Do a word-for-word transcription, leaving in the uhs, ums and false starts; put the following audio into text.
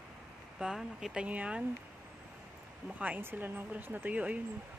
Diba? Nakita nyo yan? Kumakain sila ng grass na tuyo. Ayun.